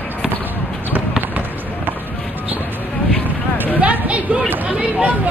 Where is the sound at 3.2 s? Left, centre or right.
Right.